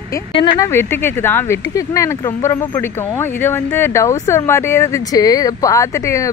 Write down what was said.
என்னென்னா வெட்டு கேக்கு தான். வெட்டு கேக்குனா எனக்கு ரொம்ப ரொம்ப பிடிக்கும். இதை வந்து டவுசர் மாதிரியே இருந்துச்சு. இதை பார்த்துட்டு.